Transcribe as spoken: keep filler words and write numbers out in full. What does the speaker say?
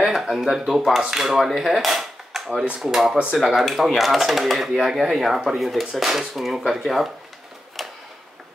अंदर दो पासवर्ड वाले हैं और इसको वापस से लगा देता हूँ। यहाँ से ये दिया गया है, यहाँ पर यूँ देख सकते हैं, इसको यूँ करके आप।